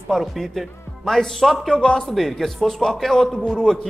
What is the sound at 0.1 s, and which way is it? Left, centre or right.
Speech, centre.